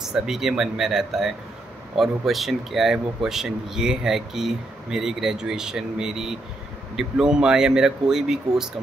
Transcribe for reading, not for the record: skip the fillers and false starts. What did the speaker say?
सभी के मन में रहता है। और वो क्वेश्चन क्या है? वो क्वेश्चन ये है कि मेरी ग्रेजुएशन, मेरी डिप्लोमा या मेरा कोई भी कोर्स।